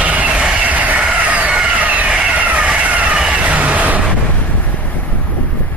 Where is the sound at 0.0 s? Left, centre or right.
Right.